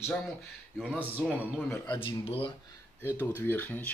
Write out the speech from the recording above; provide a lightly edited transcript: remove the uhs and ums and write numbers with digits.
Хиджаму. И у нас зона номер 1 была. Это вот верхняя часть.